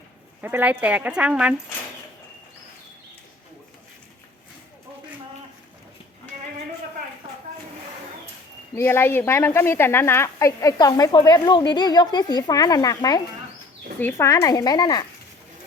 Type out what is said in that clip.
ไม่เป็นไรแตกก็ช่างมัน มีอะไรอีกไหมมันก็มีแต่นั้นนะไอ้กล่องไมโครเวฟลูกดีๆยกที่สีฟ้าน่ะหนักไหม สีฟ้าน่ะเห็นไหมนั่นน่ะ